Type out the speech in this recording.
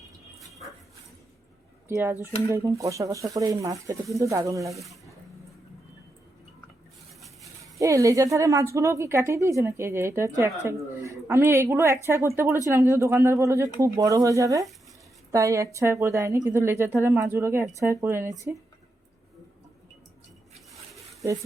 পেঁয়াজ রসুন দিয়ে একদম কষা কষা করে এই মাছ খেতে কিন্তু দারুণ লাগে। এই লেজার ধারে মাছগুলো কি কাটিয়ে দিয়েছে নাকি? এই যে এটা হচ্ছে এক ছায়া। আমি এগুলো এক ছায়া করতে বলেছিলাম, কিন্তু দোকানদার বললো যে খুব বড় হয়ে যাবে, তাই এক ছায়া করে দেয়নি। কিন্তু লেজার ধারে মাছগুলোকে এক ছায়া করে এনেছি।